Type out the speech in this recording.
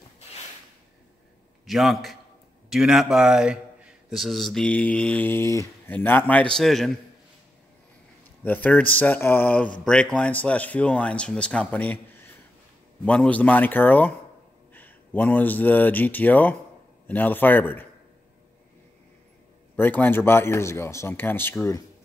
Junk. Do not buy. This is the, and not my decision, the third set of brake lines slash fuel lines from this company. One was the Monte Carlo, one was the GTO, and now the Firebird. Brake lines were bought years ago, so I'm kind of screwed.